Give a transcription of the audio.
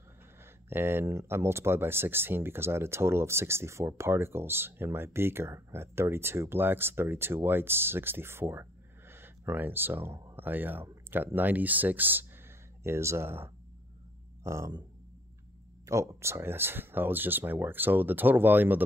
And I multiplied by 16 because I had a total of 64 particles in my beaker. I had 32 blacks, 32 whites, 64. Right, so I got 96 is, oh, sorry, that was just my work. So the total volume of the